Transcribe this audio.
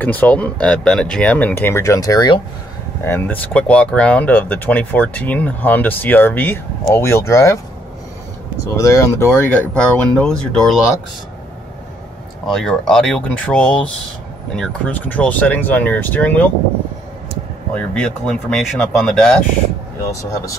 Consultant at Bennett GM in Cambridge, Ontario. And this quick walk around of the 2014 Honda CR-V all-wheel drive. So over there on the door, you got your power windows, your door locks, all your audio controls, and your cruise control settings on your steering wheel, all your vehicle information up on the dash. You also have a